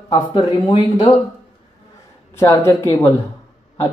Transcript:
After removing the charger cable.